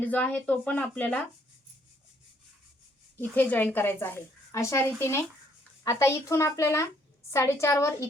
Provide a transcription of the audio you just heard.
जो आहे तो पण आपल्याला इथे जॉईन करायचा आहे अशा रीतीने. आता इथून आपल्याला 4.5 वर.